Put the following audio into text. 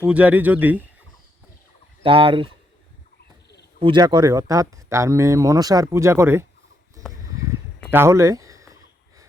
পূজারী যদি তার পূজা করে, অর্থাৎ তার মেয়ে মনসার পূজা করে, তাহলে।